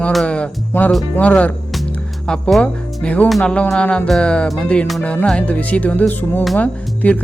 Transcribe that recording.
உணர்றார். அப்போது மிகவும் நல்லவனான அந்த மந்திரி என்ன பண்ணாருன்னா, இந்த விஷயத்தை வந்து சுமூகமாக தீர்க்க.